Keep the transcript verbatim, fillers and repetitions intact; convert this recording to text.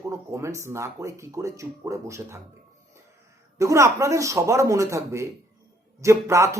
কোনো কমেন্টস না করে কি করে চুপ করে বসে থাকবে? দেখুন, আপনাদের সবার মনে থাকবে যে প্রাথমিক।